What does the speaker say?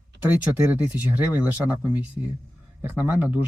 3-4 тисячі гривень лише на комісії. Як на мене, дуже.